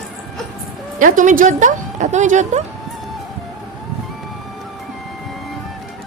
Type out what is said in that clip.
এবার তুমি জোর দাও, এবার তুমি জোর দাও।